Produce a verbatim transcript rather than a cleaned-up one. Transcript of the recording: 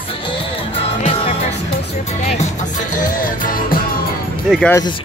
It's our first coaster of the day. Hey guys, it's